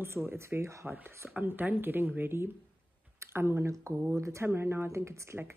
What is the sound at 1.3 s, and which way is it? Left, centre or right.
Speech, right.